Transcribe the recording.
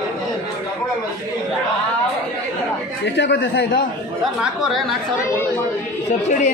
ಎಷ್ಟಾಗುತ್ತೆ ಸರ್ ಇದು? Sir 4.5, 4,000. Subsidy.